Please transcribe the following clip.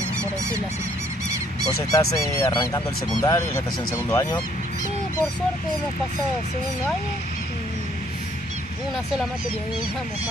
por decirlo así. ¿Vos estás arrancando el secundario, ya estás en segundo año? Sí, por suerte hemos pasado el segundo año y una sola materia, digamos.